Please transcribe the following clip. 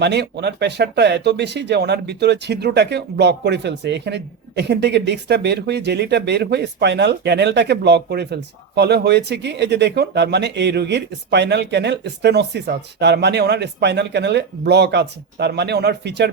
মানে ওনার প্রেশারটা এত বেশি যে ওনার ভিতরে ছিদ্রটাকে ব্লক করে ফেলছে। এখান থেকে ডিস্কটা বের হয়ে, জেলিটা বের হয়ে স্পাইনাল ক্যানেলটাকে ব্লক করে ফেলছে। ফলে হয়েছে কি, এই যে দেখুন, তার মানে এই রোগীর spinal canal stenosis আছে, তার মানে ওনার স্পাইনাল ক্যানেলে ব্লক আছে, তার মানে ওনার ফিচার।